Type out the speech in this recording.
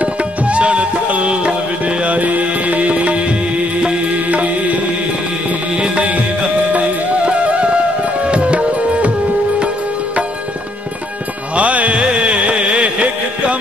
चढ़तल विड्याई नहीं रहंदी। हाय।